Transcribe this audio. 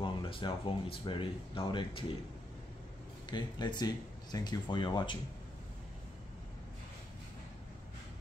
On the cell phone is very loud and clear. Okay, let's see. Thank you for your watching.